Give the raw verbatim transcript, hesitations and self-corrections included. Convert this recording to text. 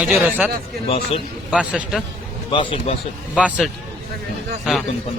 Zero सात. बासष्ट. बासष्ट. बासष्ट बासष्ट. बासष्ट, हा. एकोणपन्नास.